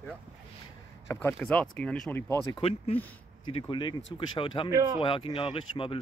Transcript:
Ja. Ich habe gerade gesagt, es ging ja nicht nur die paar Sekunden, die die Kollegen zugeschaut haben. Ja. Vorher ging ja richtig mal ein bisschen.